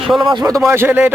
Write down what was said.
16 মাস মতো বয়স হলে।